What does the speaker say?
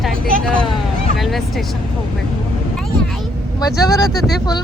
ಸ್ಟ್ಯಾಂಡಿಂದ railway ಸ್ಟೇಷನ್ಗೆ ಹೋಗ್ಬೇಕು. ಮಜಾ ಬರತೈತಿ ಫುಲ್.